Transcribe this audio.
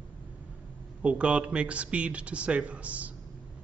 O God, make speed to save us.